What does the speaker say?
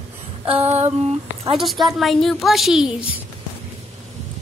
I just got my new plushies.